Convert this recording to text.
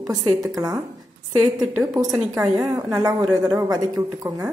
உப்பு சேர்த்துக்கலாம். சேர்த்துட்டு பூசணிக்காயை நல்லா ஒரு தடவை வதக்கி விட்டுக்கோங்க.